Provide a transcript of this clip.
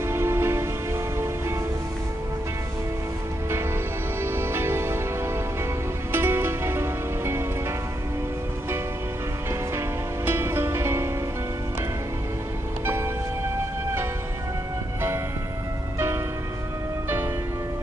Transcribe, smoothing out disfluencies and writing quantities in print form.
(no speech)